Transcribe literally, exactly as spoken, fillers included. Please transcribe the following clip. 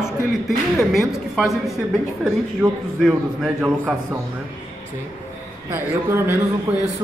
Acho que ele tem elementos que fazem ele ser bem diferente de outros euros, né, de alocação, né? Sim. É, eu pelo menos não conheço.